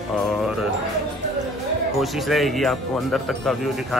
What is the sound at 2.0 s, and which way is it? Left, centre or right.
Speech, centre.